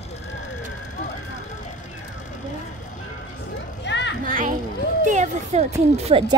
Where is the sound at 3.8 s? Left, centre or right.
Left.